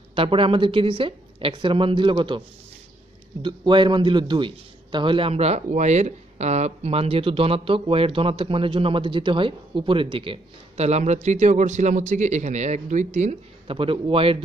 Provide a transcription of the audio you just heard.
তারপরে আমাদের কি দিছে? এক্স এর মান দিল কত? ওয়াই এর মান দিল 2। তাহলে আমরা ওয়াই এর মান যেহেতু ধনাত্মক, ওয়াই এর ধনাত্মক মানের জন্য আমাদের যেতে হয় উপরের দিকে। তাহলে আমরা তৃতীয় ঘর ছিলাম হচ্ছে কি এখানে 1 2 3, তারপরে ওয়াই এর।